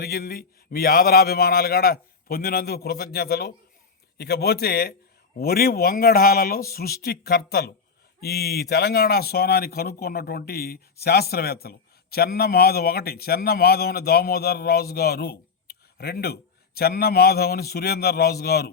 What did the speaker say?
జరిగింది. మీ ఆదరాభిమానాలు కూడా పొందినందుకు కృతజ్ఞతలు. ఇకపోతే వరి వంగడాలలో సృష్టికర్తలు, ఈ తెలంగాణ సోనాని కనుక్కున్నటువంటి శాస్త్రవేత్తలు చెన్న మాధవ్ 1, చెన్న మాధవుని దామోదర్ రాజు గారు, 2 చెన్న మాధవుని సురేందర్ రాజు గారు.